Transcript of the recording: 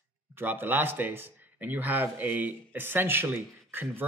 Drop the elastase, and you have a essentially converted.